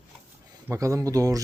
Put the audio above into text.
Bakalım bu doğru.